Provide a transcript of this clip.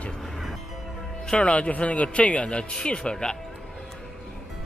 这儿呢就是那个镇远的汽车站。